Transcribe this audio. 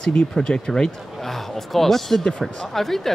LCD projector, right? Of course. What's the difference? I think that.